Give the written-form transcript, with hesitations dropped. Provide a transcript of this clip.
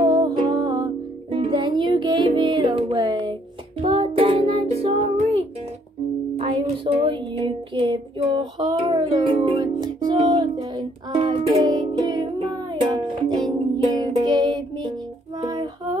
Heart, and then you gave it away. But then I'm sorry, I saw you give your heart away. So then I gave you my heart, then you gave me my heart.